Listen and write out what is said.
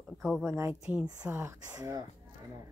COVID-19 sucks. Yeah, I know.